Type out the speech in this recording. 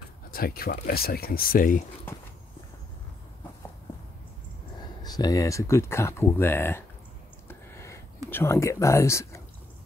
I'll take you up there so you can see. So yeah, it's a good couple there. Try and get those.